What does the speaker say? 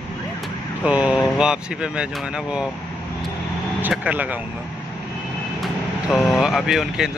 तो वापसी पे मैं जो है ना वो चक्कर लगाऊंगा। तो अभी उनके।